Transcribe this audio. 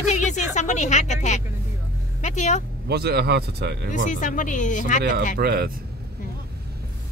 You see somebody heart attack, Matthew? Was it a heart attack? It You see wasn't. Somebody heart Somebody out of attack. Breath.